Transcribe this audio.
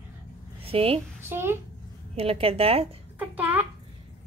See? See? You look at that? Look at that.